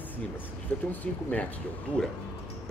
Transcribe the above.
Cima, assim, devia ter uns 5 metros de altura.